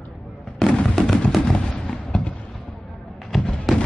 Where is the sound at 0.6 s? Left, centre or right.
Centre.